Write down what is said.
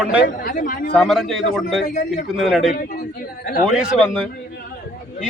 സമരം ചെയ്തുകൊണ്ട് ഇരിക്കുന്നതിനിടയിൽ പോലീസ് വന്ന് ഈ